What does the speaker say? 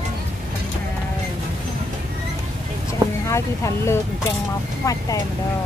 ហើយឆ្អិនហើយគឺថាលើកអញ្ចឹងមកខ្វាច់តែម្ដង។